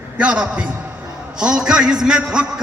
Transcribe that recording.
Ya Rabbi, halka hizmet hakkı.